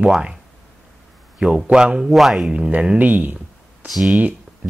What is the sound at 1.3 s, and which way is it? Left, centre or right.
Speech, right.